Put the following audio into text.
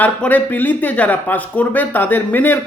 তারপরে প্রিলিতে যারা পাস করবে তাদের মেনের।